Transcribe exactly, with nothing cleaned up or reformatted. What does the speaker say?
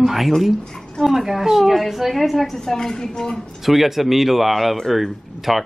Miley? Oh my gosh, you guys. Like, I talked to so many people. So we got to meet a lot of, or talk.